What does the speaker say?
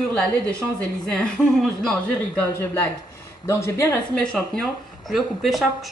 Sur l'allée des Champs-Élysées. Non, je rigole, je blague. Donc, j'ai bien rincé mes champignons. Je vais couper chaque